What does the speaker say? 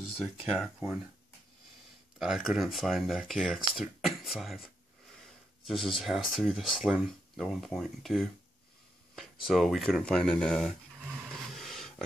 This is the CAC one. I couldn't find that KX5. This has to be the slim, the 1.2. So we couldn't find a